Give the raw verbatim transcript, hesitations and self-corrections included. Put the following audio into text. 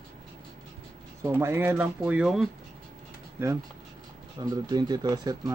So maingay lang po yung yan, two hundred twenty to set na.